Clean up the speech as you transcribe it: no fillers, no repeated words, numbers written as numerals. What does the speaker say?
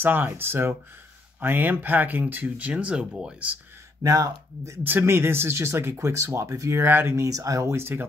Side. So I am packing two Jinzo boys. Now, to me, this is just like a quick swap. If you're adding these, I always take out